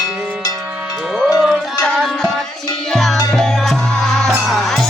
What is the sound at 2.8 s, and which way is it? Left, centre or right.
Music, centre.